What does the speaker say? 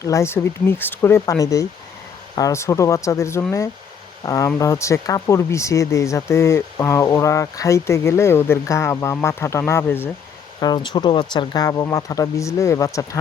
Lysovit mixed করে পানি দেই। আর ছোট বাচ্চাদের জন্যে আমরা হচ্ছে কাপড় বিছিয়ে দিই, যাতে ওরা খাইতে গেলে ওদের গা বা মাথাটা না ভেজে, কারণ ছোট বাচ্চার গা বা মাথাটা ভিজলে বাচ্চা।